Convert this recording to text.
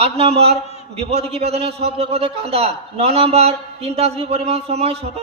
8 নম্বর, বিপদ কি বেদনা সব জগতে কাঁদা। 9 নম্বর, 3 তাসবি পরিমাণ সময়।